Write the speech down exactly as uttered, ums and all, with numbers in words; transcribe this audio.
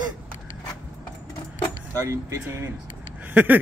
thirty, fifteen minutes.